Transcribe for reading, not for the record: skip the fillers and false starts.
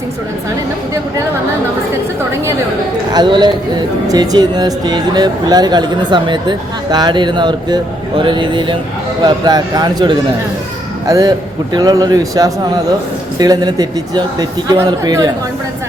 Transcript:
Students ആണ്. ഇന്ന് പുതിയ കുട്ടികൾ വന്ന് നമസ്കരിച്ച് തുടങ്ങിയതേ ഉള്ളൂ. അതുപോലെ ചേച്ചി ഇന്ന് സ്റ്റേജിൽ പിള്ളേർ കളിക്കുന്ന സമയത്ത് താഴെ ഇരുന്ന് അവർക്ക് ഓരോ രീതിയിലും കാണിച്ചു കൊടുക്കുന്നതാണ്. അത് കുട്ടികളുള്ളൊരു വിശ്വാസമാണോ അതോ കുട്ടികളെന്തെങ്കിലും തെറ്റിക്കുമോ എന്നുള്ള പേടിയാണോ? കോൺഫിഡൻസ്.